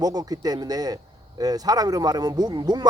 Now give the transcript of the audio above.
먹었기 때문에 사람으로 말하면 목.